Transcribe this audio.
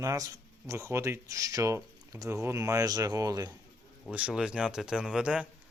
У нас виходить, що двигун майже голий. Лишилось зняти ТНВД.